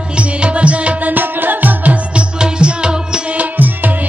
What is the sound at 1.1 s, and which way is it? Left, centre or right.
Music, right.